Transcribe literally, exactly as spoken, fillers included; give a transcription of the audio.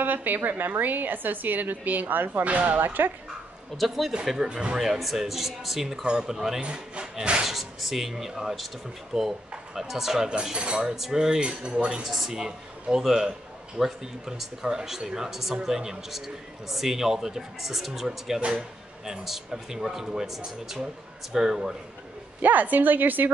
Have a favorite memory associated with being on Formula Electric? Well, definitely the favorite memory I would say is just seeing the car up and running and just seeing uh, just different people uh, test drive the actual car. It's very rewarding to see all the work that you put into the car actually amount to something, and just kind of seeing all the different systems work together and everything working the way it's intended to work. It's very rewarding. Yeah, it seems like you're super